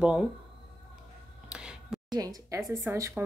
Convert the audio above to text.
Bom. Gente, essas são as